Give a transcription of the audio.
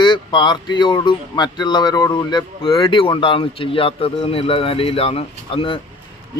പാർട്ടിയോടും മറ്റുള്ളവരോടുമുള്ള പേടി കൊണ്ടാണ് ചെയ്യാത്തത് എന്നുള്ള നിലയിലാണ് അന്ന്.